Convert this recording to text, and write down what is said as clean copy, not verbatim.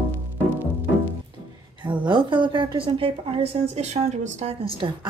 Hello, fellow crafters and paper artisans. It's Chandra with Stocking Stuff.